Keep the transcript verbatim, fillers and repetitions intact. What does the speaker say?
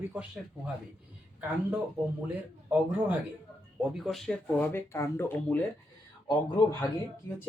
অভিকর্ষের প্রভাবে কাণ্ড ও মূলের অগ্রভাগে, অভিকর্ষের প্রভাবে কাণ্ড ও মূলের অগ্রভাগে কি হচ্ছে?